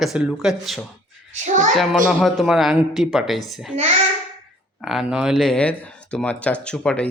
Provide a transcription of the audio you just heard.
কাছে লুকাচ্ছ। এটা মনে হয় তোমার আংটি পাঠাইছে। না। আর নইলে তোমার চাচ্চু পাঠাইছে।